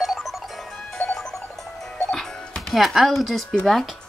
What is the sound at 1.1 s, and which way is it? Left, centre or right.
Music, centre.